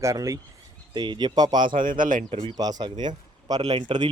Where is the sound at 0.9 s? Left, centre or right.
Right.